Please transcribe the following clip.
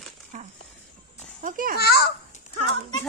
हाँ हो गया। खाओ।